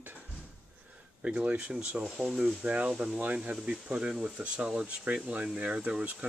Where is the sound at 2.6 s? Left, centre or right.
Right.